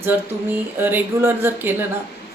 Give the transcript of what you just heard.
जर तुम्ही रेग्युलर जर केलं ना.